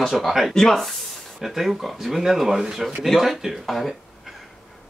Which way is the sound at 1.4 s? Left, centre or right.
Centre.